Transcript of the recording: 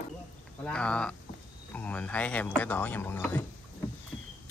Đó, mình thấy thêm một cái tổ nha mọi người.